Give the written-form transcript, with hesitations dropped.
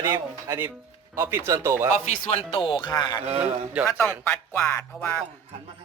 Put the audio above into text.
อันนี้ออฟฟิศส่วนตัวป่ะ ออฟฟิศส่วนโตค่ะ เออ ถ้าต้องปัดกวาดเพราะว่า ต้องหันมาทาง